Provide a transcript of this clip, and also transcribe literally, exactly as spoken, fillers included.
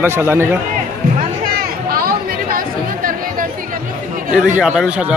सजाने का। ये देखिए आता सजा।